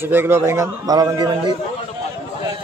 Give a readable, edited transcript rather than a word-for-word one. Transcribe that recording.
रुपये किलो बैंगन बाराबंकी मंडी।